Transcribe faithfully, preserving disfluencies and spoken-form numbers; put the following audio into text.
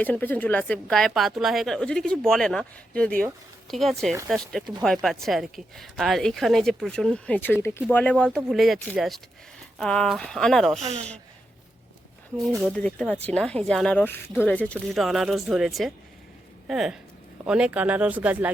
পেছন পেছন চলে আসে, গায়ে পা তোলা হয়ে গেলে ও যদি কিছু বলে না যদিও, ঠিক আছে, তা একটু ভয় পাচ্ছে আর কি। আর এখানে যে প্রচণ্ড, এটা কি বলে বলতো, ভুলে যাচ্ছি জাস্ট, আনারস। আমি রোদে দেখতে পাচ্ছি না। এই যে আনারস ধরেছে, ছোটো ছোটো আনারস ধরেছে, হ্যাঁ, অনেক আনারস গাছ।